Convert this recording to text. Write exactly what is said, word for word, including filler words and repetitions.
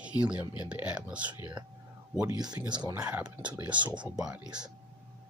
Helium in the atmosphere, what do you think is gonna happen to their sulfur bodies?